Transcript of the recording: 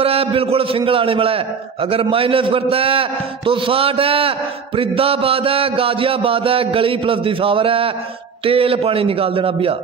है, बिल्कुल सिंगल आने वाला है। अगर माइनस करता है तो 60 है, फरीदाबाद है, गाजियाबाद है, गली प्लस दिसावर है, तेल पानी निकाल देना भैया।